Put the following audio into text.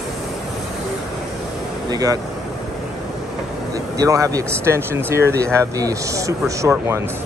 They don't have the extensions here. They have the super short ones.